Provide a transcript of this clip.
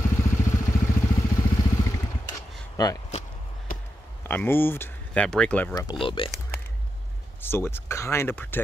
All right, I moved that brake lever up a little bit, so it's kind of protected.